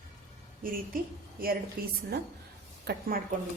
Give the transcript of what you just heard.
ಈ ರೀತಿ ಎರಡು ಪೀಸನ್ನ ಕಟ್ ಮಾಡ್ಕೊಂಡಿದ್ದೀನಿ.